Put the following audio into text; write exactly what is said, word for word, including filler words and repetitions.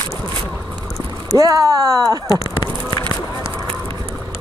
Yeah!